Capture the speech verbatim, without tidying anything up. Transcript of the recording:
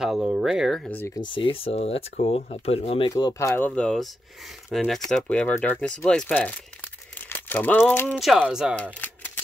Holo rare, as you can see, so that's cool. I'll put, I'll make a little pile of those. And then next up, we have our Darkness Ablaze pack. Come on, Charizard.